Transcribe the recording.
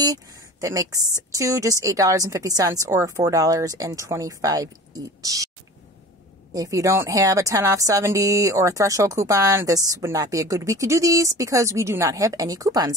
That makes two just $8.50 or $4.25 each. If you don't have a 10 off 70 or a threshold coupon, this would not be a good week to do these because we do not have any coupons.